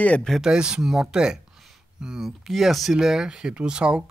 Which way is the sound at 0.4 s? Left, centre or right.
Centre.